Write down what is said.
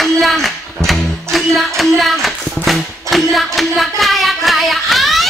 Una, una, una, una, una, kaya, kaya, ay!